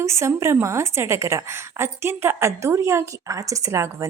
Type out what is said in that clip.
ಸಂಭ್ರಮ ಸಡಗರ ಅತ್ಯಂತ ಅದ್ಧೂರಿಯಾಗಿ ಆಚರಿಸಲಾಗುವ.